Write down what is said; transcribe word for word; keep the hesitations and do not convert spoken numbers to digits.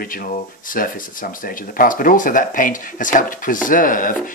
Original surface at some stage in the past, but also that paint has helped preserve.